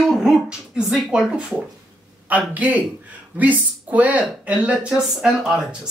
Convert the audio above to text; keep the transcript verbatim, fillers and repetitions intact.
Root is equal to four. Again, we square L H S and R H S.